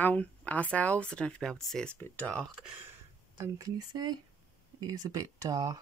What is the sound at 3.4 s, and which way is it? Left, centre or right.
Speech, right.